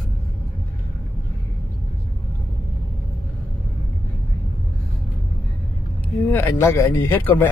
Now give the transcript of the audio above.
Anh lắc rồi anh đi hết con mẹ.